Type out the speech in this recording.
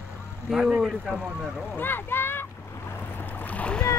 Beautiful.